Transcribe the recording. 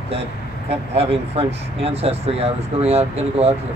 That kept having French ancestry, I was going to go out to the